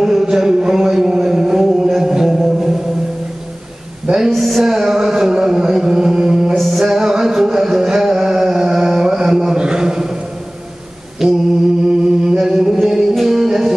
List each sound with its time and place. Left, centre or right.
0.0 s mantra: centre
1.9 s music: centre
4.3 s music: centre
6.5 s music: centre
9.6 s a sound: centre
11.2 s mantra: centre
12.3 s music: centre